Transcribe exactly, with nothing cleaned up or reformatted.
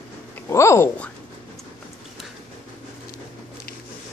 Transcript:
Whoa.